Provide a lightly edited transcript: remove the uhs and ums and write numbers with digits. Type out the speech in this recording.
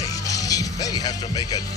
He may have to make a